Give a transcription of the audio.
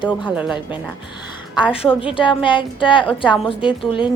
ভালো লাগবে না। আর সবজিটা আমি একটা চামচ দিয়ে তুলে।